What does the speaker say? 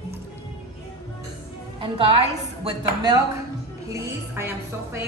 And guys, with the milk, please, I am so famous.